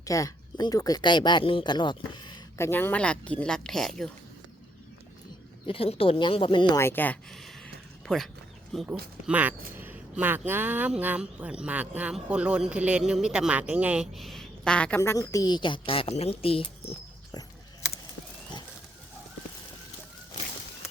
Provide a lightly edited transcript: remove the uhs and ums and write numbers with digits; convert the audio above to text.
จ้ะมันอยู่ใกล้ๆบ้านนึงกระรอก ก็ยังมาลักกินลักแทะอยู่ อยู่ทั้งต้นยังบ่แมันหน่อยจ้ะ พูดล่ะมึงดูหมาก หมากงามงามเพิ่นหมากงามโคโลนเคเลนอยู่มีแต่หมากไงๆตากำลังตีจ้ะตากำลังตี